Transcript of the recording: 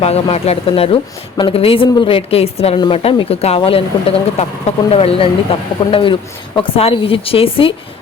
బాగా మాట్లాడుతున్నారు. మనకి రీజనబుల్ రేట్కే ఇస్తున్నారనమాట. మీకు కావాలి అనుకుంటే కనుక తప్పకుండా వెళ్ళండి. తప్పకుండా మీరు ఒకసారి విజిట్ చేసి.